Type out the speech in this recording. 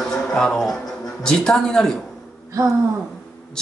時短になるよ。はあ。